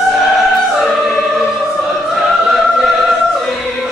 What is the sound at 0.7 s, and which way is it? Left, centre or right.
Opera, centre.